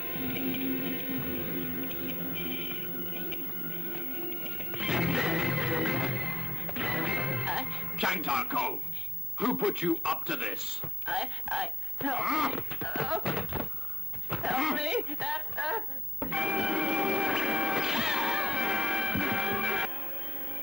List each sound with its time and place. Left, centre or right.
0.0 s music: centre
7.9 s a man's voice: centre
14.3 s a sound: centre